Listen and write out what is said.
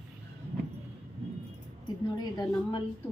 ಇದು ನೋಡಿ, ಇದು ನಮ್ಮಲ್ಲಿ.